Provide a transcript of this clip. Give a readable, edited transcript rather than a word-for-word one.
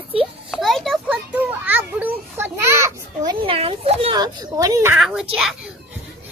ওই তো ফতু আবরু না, ওর নাম শোনো, ওর নাম হচ্ছে।